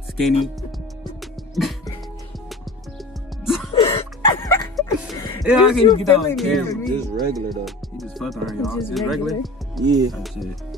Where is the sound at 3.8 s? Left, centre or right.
Left.